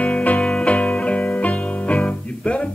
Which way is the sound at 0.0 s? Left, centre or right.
Left.